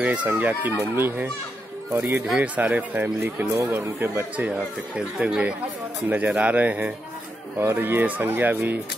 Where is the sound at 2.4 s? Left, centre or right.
Centre.